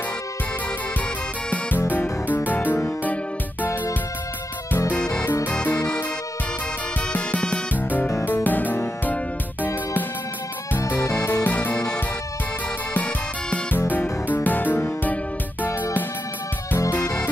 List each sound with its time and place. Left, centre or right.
1.8 s music: left
4.9 s music: centre
5.2 s music: left
5.5 s music: left
7.1 s music: left
11.4 s music: left
12.9 s music: left
17.0 s music: centre